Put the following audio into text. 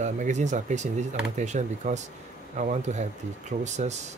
The magazines are placed in this orientation because I want to have the closest